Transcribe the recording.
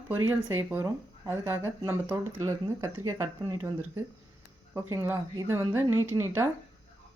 பொரியல் செய்ய போகிறோம். அதுக்காக நம்ம தோட்டத்துலேருந்து கத்திரிக்காய் கட் பண்ணிட்டு வந்திருக்கு. ஓகேங்களா? இதை வந்து நீட்டு நீட்டாக.